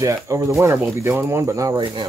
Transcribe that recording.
Yet. Over the winter we'll be doing one, but not right now.